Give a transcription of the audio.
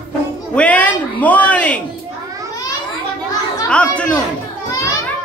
When? Morning. Afternoon.